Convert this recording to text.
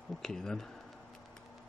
Okay then.